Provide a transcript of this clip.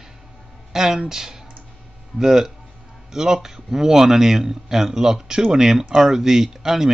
And the lock 1 anim and lock 2 anim are the